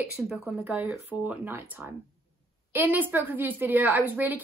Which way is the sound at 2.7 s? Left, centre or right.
Right.